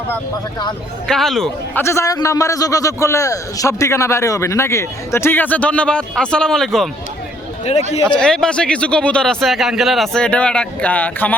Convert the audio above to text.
কাহালু। আচ্ছা যাই হোক, নাম্বারে যোগাযোগ করলে সব ঠিকানা বাইরে হবে নাকি? তো ঠিক আছে, ধন্যবাদ, আসসালামু আলাইকুম। আচ্ছা, এই পাশে কিছু কবুতর আছে, এক আঙ্কেলের আছে, এটাও একটা খামার।